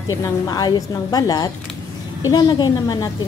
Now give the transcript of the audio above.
Ng maayos ng balat, ilalagay naman natin.